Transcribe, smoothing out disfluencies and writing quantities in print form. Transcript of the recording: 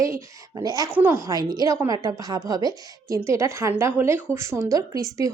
মানে এখনও হয়নি এরকম একটা ভাব হবে, কিন্তু এটা ঠান্ডা হলে খুব সুন্দর ক্রিস্পি।